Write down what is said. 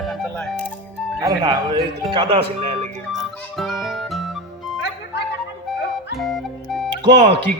আরে না, ওই কাদা আছে না লাগে। ক কি?